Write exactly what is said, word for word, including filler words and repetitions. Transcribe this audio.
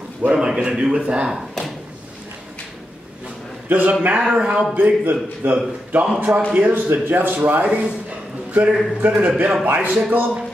What am I gonna do with that? Does it matter how big the, the dump truck is that Jeff's riding? Could it, could it have been a bicycle?